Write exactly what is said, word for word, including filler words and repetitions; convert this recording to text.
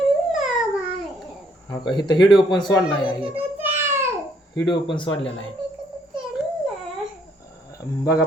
हा का, इथं व्हिडिओ पण सोडला आहे, एक व्हिडिओ पण सोडलेला आहे बघा.